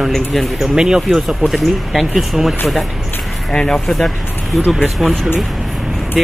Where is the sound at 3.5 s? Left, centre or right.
Centre.